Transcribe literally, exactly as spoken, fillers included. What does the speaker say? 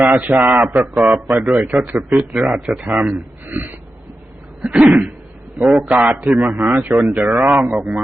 ราชาประกอบไปด้วยทศพิธราชธรรม โอกาสที่มหาชนจะร้องออกมา